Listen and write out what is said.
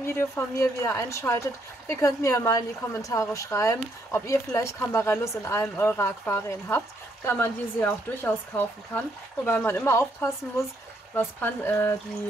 Video von mir wieder einschaltet. Ihr könnt mir ja mal in die Kommentare schreiben, ob ihr vielleicht Cambarellus in einem eurer Aquarien habt, da man diese ja auch durchaus kaufen kann. Wobei man immer aufpassen muss, was die